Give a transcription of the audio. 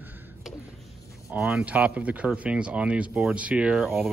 On top of the kerfings on these boards here, all the